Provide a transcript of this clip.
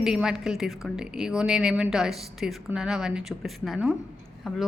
డీమార్ట్కి వెళ్ళి తీసుకోండి. ఇగో నేను ఏమేమి టాయ్స్ తీసుకున్నానో అవన్నీ చూపిస్తున్నాను.